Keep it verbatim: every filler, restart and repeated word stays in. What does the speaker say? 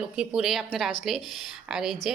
লক্ষ্মীপুরে আপনারা আসলে। আর এই যে।